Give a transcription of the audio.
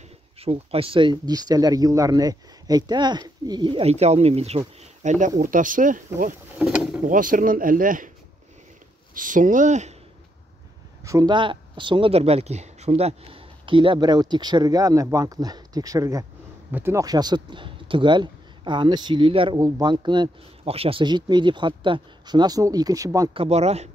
Шул кайсы дистәләр елларны әйтә, әйтә алмыйм инде шул. Әллә уртасы гасырның, әллә соңы, шунда соңыдыр бәлки. Шунда килә берәү тикшерергә, аны банкны тикшерергә. Бөтен акчасы төгәл, ә аны сөйлиләр, ул банкны акчасы җитми дип хатта. Шуннан соң ул икенче банкка бара.